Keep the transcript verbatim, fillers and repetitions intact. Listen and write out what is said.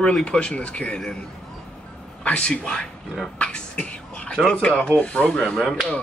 Really pushing this kid, and I see why. Yeah. I see why. Shout out to that whole program, man. Yo.